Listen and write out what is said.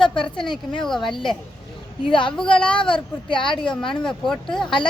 பிரச்சனைக்குமே அவங்க வரல. இது அவங்களா வற்புறுத்தி ஆடியோ மனுவை போட்டு.